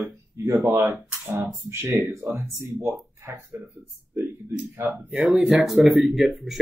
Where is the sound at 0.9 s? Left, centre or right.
Centre.